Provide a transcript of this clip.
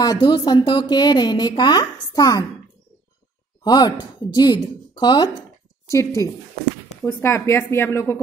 साधु संतों के रहने का स्थान। हठ, जिद, खत, चिट्ठी, उसका अभ्यास भी आप लोगों को।